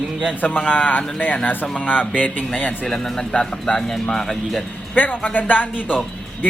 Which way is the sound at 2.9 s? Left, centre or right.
Centre.